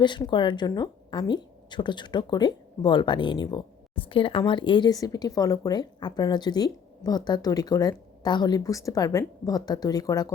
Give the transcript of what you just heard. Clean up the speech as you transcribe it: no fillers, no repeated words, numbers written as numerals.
পরিবেশন করার জন্য আমি ছোট ছোট করে বল বানিয়ে নিব। আজকের আমার এই রেসিপিটি ফলো করে আপনারা যদি ভর্তা তৈরি করেন তাহলে বুঝতে পারবেন ভর্তা তৈরি করা।